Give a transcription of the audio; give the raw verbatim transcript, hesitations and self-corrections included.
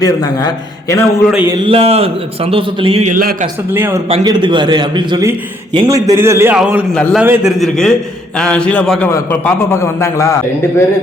இருந்தாங்க. ஏன்னா உங்களோட எல்லா சந்தோஷத்துலேயும் எல்லா கஷ்டத்துலேயும் அவர் பங்கெடுத்துக்குவார் அப்படின்னு சொல்லி எங்களுக்கு தெரியுதோ இல்லையா, அவங்களுக்கு நல்லாவே தெரிஞ்சிருக்கு. ஆஹ் ஷீலா பார்க்க, பாப்பா பார்க்க வந்தாங்களா? ரெண்டு பேரும்.